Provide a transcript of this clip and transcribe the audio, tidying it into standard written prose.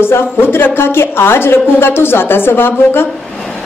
खुद रखा कि आज रखूंगा तो ज्यादा सवाब होगा?